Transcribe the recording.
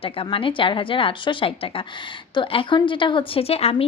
টাকা, মানে 4860 টাকা। তো এখন যেটা হচ্ছে যে আমি